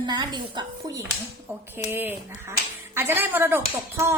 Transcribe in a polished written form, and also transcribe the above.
นะดีลกับผู้หญิงโอเคนะคะ อาจจะได้มรดกตกทอด